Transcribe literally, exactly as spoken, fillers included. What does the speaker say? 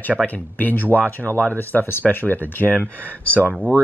Up. I can binge watch on a lot of this stuff, especially at the gym. So I'm really